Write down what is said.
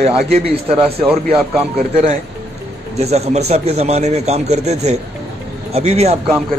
आगे भी इस तरह से और भी आप काम करते रहें, जैसा क़मर साहब के ज़माने में काम करते थे, अभी भी आप काम करते।